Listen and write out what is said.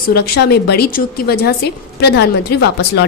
सुरक्षा में बड़ी चूक की वजह से प्रधानमंत्री वापस लौटे।